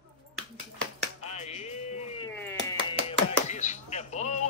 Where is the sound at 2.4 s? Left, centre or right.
Centre.